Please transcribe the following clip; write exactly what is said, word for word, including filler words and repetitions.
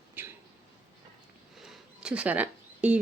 చూసారా? ఈ.